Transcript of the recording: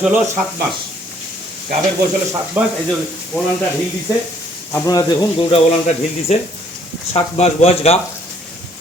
হলো 7 মাস, গাবের বয়স হলো 7 মাস। এই যে ওলানটা ঢিল দিছে, আপনারা দেখুন গরুটা ওলানটা ঢিল দিছে, 7 মাস বয়স গাব।